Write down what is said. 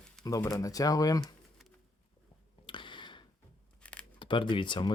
Добре, натягуємо. Тепер дивіться,